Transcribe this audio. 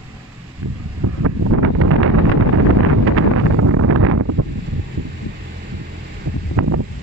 (no speech)